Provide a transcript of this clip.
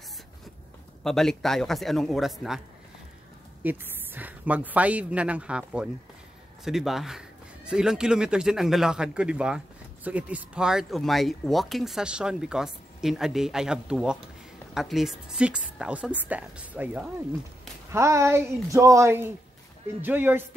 Pabalik tayo kasi anong oras na? It's mag 5 na ng hapon. So, di ba? So, ilang kilometers din ang nalakad ko, di ba? So, it is part of my walking session because in a day, I have to walk at least 6,000 steps. Ayan. Hi! Enjoy! Enjoy your stay.